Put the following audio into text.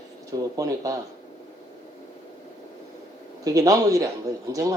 저 보니까 그게 남의 일이 안 거예요. 언젠가.